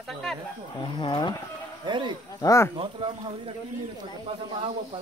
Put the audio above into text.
Ajá. Eric, nosotros la vamos a abrir aquí, mire, para que pase más agua para.